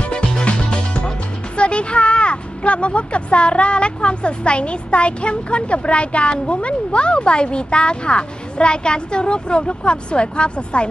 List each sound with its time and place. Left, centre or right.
0.1 s music: left
1.6 s speech: left